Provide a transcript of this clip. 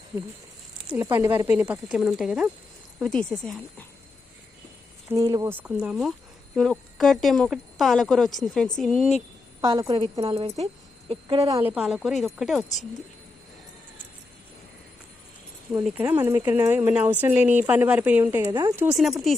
ఇలా పండి వారిపోయిన పక్కకి ఏమైనా ఉంటాయి కదా, అవి తీసేసేయాలి. నీళ్ళు పోసుకుందాము. ఇప్పుడు ఒక్కటేమో ఒకటి పాలకూర వచ్చింది ఫ్రెండ్స్. ఇన్ని పాలకూర విత్తనాలు పెడితే ఎక్కడ రాలే పాలకూర, ఇది ఒక్కటే వచ్చింది. ఇదిగోండి ఇక్కడ మనం ఇక్కడ ఏమైనా అవసరం లేని పండు వారిపోయి ఉంటాయి కదా, చూసినప్పుడు.